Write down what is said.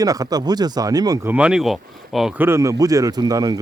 갖다 붙여서 아니면 그만이고 그런 무죄를 준다는.